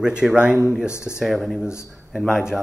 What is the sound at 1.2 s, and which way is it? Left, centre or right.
Speech, centre.